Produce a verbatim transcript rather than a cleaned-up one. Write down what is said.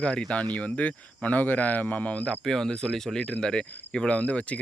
தான். நீ வந்து மனோகர மாமா வந்து அப்பயே வந்து சொல்லி சொல்லிட்டு இருந்தாரு, இவளை வந்து வச்சுக்க.